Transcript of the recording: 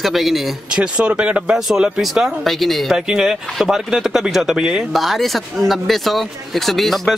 का पैकिंग है। 600 रुपए का डब्बा है, 16 पीस का पैकिंग है। पैकिंग है। तो बाहर कितने तक का बिक जाता है भैया ये? बाहर ये 90, 100, 120। 90,